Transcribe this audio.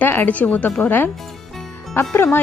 அடித்து ஊற்ற போகிறேன். அப்புறமா